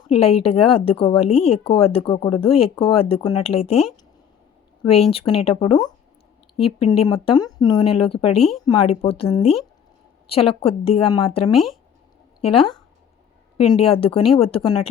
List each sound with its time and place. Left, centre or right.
0.1 s speech: left
5.1 s speech: left
11.5 s speech: centre
12.4 s speech: left
13.7 s speech: left